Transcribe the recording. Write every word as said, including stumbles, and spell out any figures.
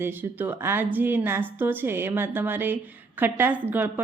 દઈશું. તો આ જે નાસ્તો છે એમાં તમારે ખટાશ, ગળપણ.